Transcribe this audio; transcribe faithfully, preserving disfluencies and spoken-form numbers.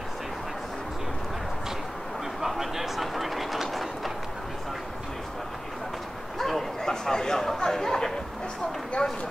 But I know it sounds really daunting. It sounds like a fluke, but it is actually, it's normal. That's how they are. Yeah, it's not going to go anywhere.